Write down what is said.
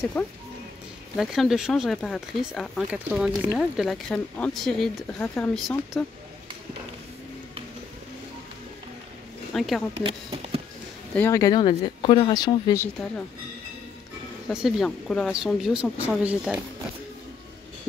C'est quoi? La crème de change réparatrice à 1,99 €, de la crème anti-rides raffermissante 1,49 €. D'ailleurs, regardez, on a des colorations végétales. Ça, c'est bien. Coloration bio 100% végétale.